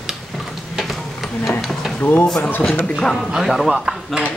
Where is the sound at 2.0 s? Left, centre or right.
Left.